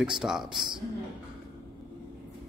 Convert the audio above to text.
Stops.